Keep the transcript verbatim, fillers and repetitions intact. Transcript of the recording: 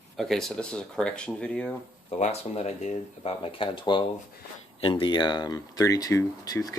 Okay, so this is a correction video. The last one that I did about my C A D twelve and the um, thirty-two tooth.